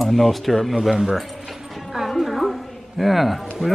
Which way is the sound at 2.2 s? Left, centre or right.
Centre.